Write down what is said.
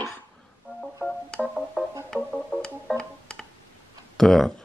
Так.